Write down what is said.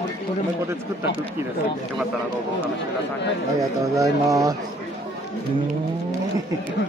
米粉で作ったクッキーです。よかったらどうぞお試しください。ありがとうございます。